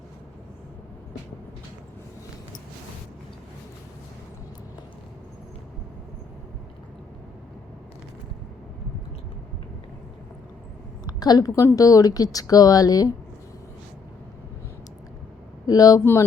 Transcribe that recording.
కలుపుకుంటూ ఉడికించుకోవాలి. లోపు.